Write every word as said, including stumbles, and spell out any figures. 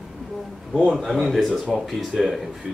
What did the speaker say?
Bone. Bone, I mean, There's a small piece there I can feel.